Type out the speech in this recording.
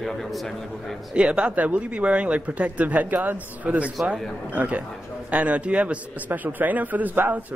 I'll be on the same level he is. Yeah, about that, will you be wearing like protective head guards for this fight? So, yeah. Okay. And do you have a special trainer for this bout?